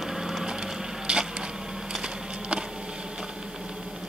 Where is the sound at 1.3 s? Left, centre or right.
Right.